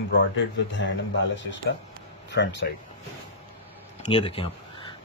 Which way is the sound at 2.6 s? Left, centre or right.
Left.